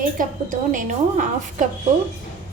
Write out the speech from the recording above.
ఏ కప్పుతో నేను half cup.